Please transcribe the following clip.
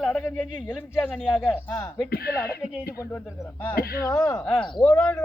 அடக்கம் செஞ்சு எலுமிச்சாங்கனியாக பெட்டிக்குள்ள அடக்கம் செய்து கொண்டு வந்திருக்கிறோம். ஓராண்டு.